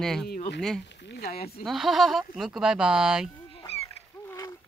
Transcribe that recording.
ね。ね。みんな怪しい。ムックバイバイ。